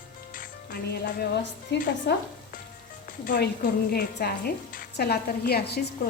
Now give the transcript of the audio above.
आणि याला व्यवस्थित असं बॉईल करून घ्यायचं आहे. चला तर ही अशीच.